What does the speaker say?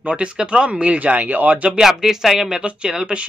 Notice के through मिल जाएंगे। और जब भी अपडेट्स आएंगे मैं तो चैनल पर।